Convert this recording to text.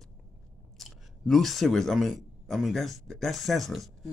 Loose cigarettes. I mean that's senseless.